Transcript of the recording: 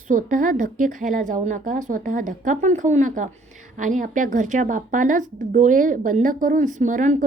स्वतः धक्के खायला जाऊ नका, स्वतः धक्का पण खाऊ नका आणि आपल्या घरच्या बाप्पालाच डोळे बंद करून स्मरण.